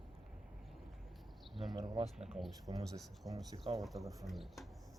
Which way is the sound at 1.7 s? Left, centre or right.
Right.